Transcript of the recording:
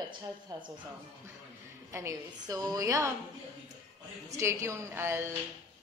अच्छा था so song. Anyway, so yeah, stay tuned. I'll